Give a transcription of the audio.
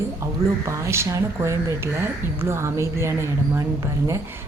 அவ்வளோ பாஷான கோயம்பேட்டில் இவ்வளோ அமைதியான இடமான்னு பாருங்கள்.